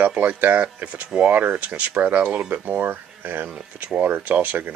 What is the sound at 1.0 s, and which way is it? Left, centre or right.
Speech, right.